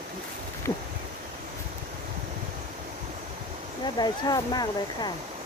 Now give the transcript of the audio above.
แม่ใบชอบมากเลยค่ะ